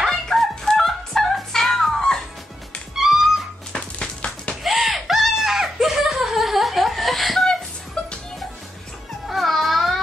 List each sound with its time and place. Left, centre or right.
0.1 s fowl: centre
3.0 s music: centre
3.7 s music: centre
4.6 s a sound: centre
7.4 s a sound: centre
9.3 s music: centre